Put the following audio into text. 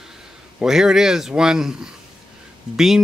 Well, here it is, one bean